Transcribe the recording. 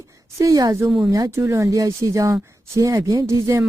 စစ်ရာဇဝတ်မှုများကျူးလွန်လျက်ရှိကြောင်းယင်းအပြင်ဒီဇင်